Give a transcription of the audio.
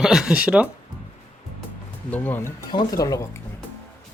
싫어? 너무하네. 형한테 달라고 할게. 그러면.